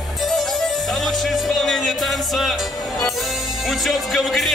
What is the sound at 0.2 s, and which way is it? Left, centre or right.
Music, centre.